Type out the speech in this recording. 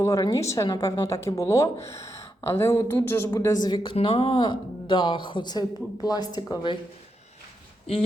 Було раніше, напевно, так і було. Але отут же ж буде з вікна дах, оцей пластиковий. І